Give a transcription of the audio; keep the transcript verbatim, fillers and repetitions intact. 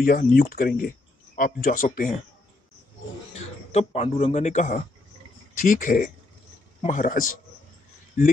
या नियुक्त करेंगे। आप जा सकते हैं। तब पांडुरंगा ने कहा, ठीक है महाराज।